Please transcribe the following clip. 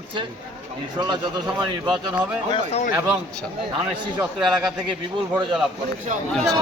ইনশাল্লাহ যত সময় নির্বাচন হবে এবং ধানের শীষ অত্র এলাকা থেকে বিপুল ভোটে জয়লাভ করবে।